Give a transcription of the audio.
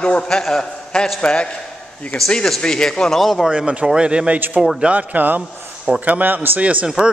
Door hatchback. You can see this vehicle and all of our inventory at mhford.com or come out and see us in person.